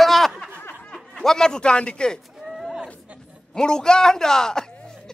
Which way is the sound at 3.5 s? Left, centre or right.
Centre.